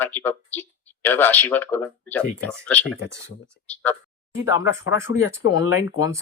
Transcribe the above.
কৃপা করছি। এভাবে আশীর্বাদ করবেন। ঠিক আছে, ঠিক আছে শুভজিৎ। আমরা সরাসরি আজকে অনলাইন।